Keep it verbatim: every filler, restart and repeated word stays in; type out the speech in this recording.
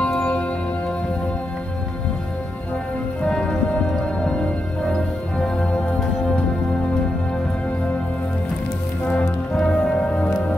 (no speech)